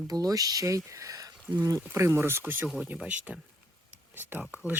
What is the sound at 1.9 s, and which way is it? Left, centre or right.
Speech, right.